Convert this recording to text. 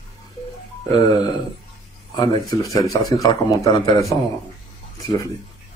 أنا تلفت لي ساعات نقرا commentaire intéressant تلف لي.